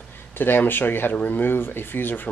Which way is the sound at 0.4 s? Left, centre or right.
Left.